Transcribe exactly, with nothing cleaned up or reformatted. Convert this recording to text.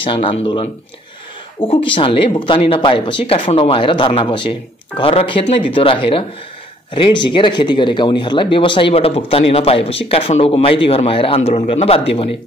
किसान आन्दोलन। उखु किसानले भुक्तानी नपाएपछि काठमाडौँमा आएर धरना बसे। घर र खेत नै धितो राखेर ऋण झिकेर खेती गरेका उनीहरूलाई व्यवसायीबाट भुक्तानी नपाएपछि काठमाडौँको माइती घरमा आएर आन्दोलन गर्न बाध्य बने।